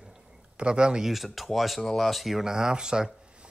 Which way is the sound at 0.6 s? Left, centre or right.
Right.